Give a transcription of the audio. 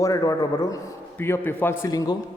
Over head ವಾರ್ಡ್ರೋಬರು, POP false ceiling.